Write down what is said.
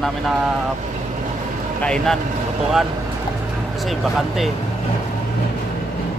Namin na kainan, lutuan. Kasi bakante.